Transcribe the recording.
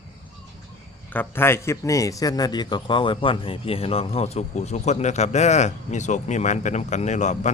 ครับท้ายคลิปนี้เซียนนาดีก็ขออวยพรให้พี่ให้น้องเฮาสุผู้สุคนนะครับเด้อมีโชคมีหมานไปนำกันในรอบวัน